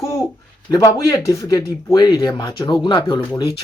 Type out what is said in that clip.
ခုလီဗာပူးရဲ့ difficulty ပွဲတွေထဲမှာကျွန်တော်ခုနပြောလို့ပေါ့လေ။